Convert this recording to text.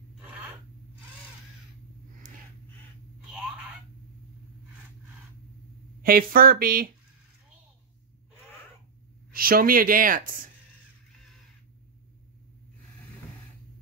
Hey, Furby. Show me a dance.